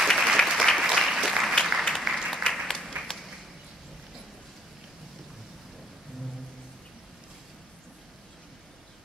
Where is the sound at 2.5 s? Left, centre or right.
Centre.